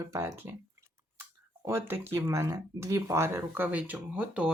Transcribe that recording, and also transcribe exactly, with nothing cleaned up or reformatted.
Петлі. От такі в мене дві пари рукавичок готові.